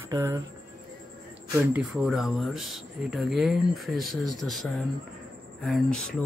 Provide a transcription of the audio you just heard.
After 24 hours, it again faces the sun and slowly.